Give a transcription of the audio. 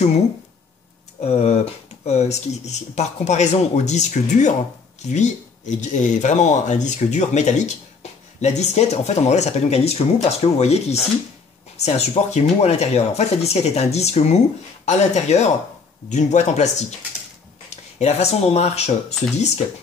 Mou, par comparaison au disque dur, qui lui est vraiment un disque dur métallique. La disquette, en fait, en anglais, ça s'appelle donc un disque mou parce que vous voyez qu'ici, c'est un support qui est mou à l'intérieur. En fait, la disquette est un disque mou à l'intérieur d'une boîte en plastique. Et la façon dont marche ce disque,